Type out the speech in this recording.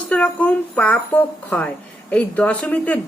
রকম পাপ ক্ষয়। এই দশমীতে।